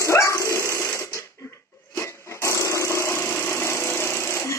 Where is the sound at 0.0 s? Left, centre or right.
Left.